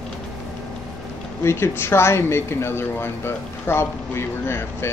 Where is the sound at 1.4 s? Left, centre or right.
Left.